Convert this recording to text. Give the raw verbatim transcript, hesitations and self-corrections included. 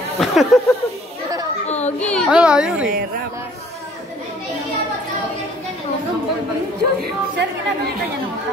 Oh, gigi. Ano ba yun eh? Sir, ginagamitan niya ng